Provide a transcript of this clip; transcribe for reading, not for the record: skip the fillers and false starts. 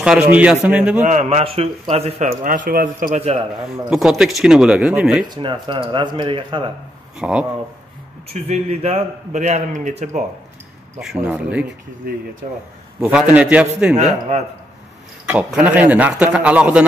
Boshqarish miyasimi endi bu? Ha, mana shu vazifa bajaradi hamma. Bu katta kichkina bo'lar ekan, demak. Kichkinasi, ha, razmeriga qarab. Xo'p. 350 dan 1,5 minggacha bor. Tushunarli. 200ligigacha bor. Bu vatini aytyapsiz endi. Ha, vat. Xo'p, qanaqa endi narxni alohida?